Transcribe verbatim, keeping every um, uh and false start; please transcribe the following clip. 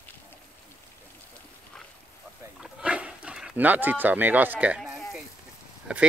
Na, cica, még az kell. Hát.